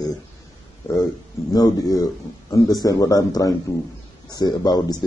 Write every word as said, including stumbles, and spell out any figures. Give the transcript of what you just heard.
uh, know the, uh, understand what I'm trying to say about this.